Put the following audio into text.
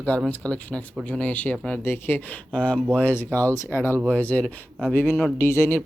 Garments collection export জোনে এসে আপনারা দেখে boys, girls, adult বয়েজের বিভিন্ন ডিজাইনের।